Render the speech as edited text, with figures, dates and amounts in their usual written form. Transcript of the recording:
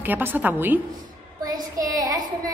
Què ha passat avui? Pues que és una